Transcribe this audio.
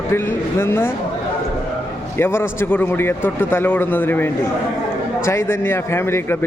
നിന്ന് എവറസ്റ്റ് കൊടുമുടിയെ തൊട്ട് തലോടുന്നതിന് വേണ്ടി ചൈതന്യ ഫാമിലി ക്ലബിൽ.